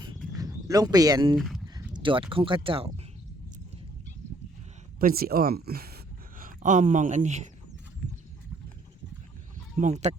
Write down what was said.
ลงไปอันจอดของเขาเจ้า เพิ่นสิอ้อม อ้อมหม่องอันนี้ หม่องตะ